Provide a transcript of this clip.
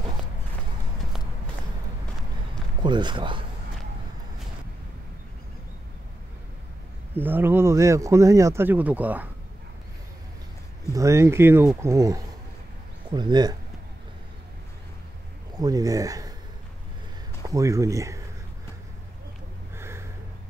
これですか。なるほどね。この辺にあったってことか。楕円形の古墳。これね。ここにね、こういうふうに。